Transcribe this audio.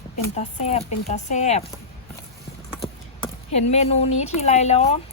เป็นตาแซบเป็นตาแซบ เห็นเมนูนี้ทีไรแล้ว